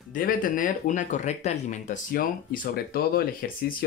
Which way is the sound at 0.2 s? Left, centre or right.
Left.